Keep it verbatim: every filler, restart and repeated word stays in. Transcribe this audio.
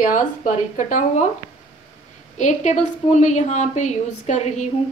प्याज बारीक कटा हुआ। एक टेबलस्पून मैं यहाँ पे यूज़ कर रही हूँ।